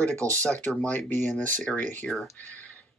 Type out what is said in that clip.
Critical sector might be in this area here.